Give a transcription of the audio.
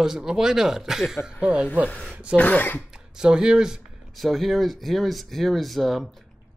Why not? All right, look. So here is.